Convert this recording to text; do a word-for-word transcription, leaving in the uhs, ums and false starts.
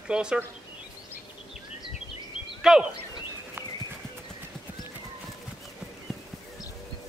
Closer. Go!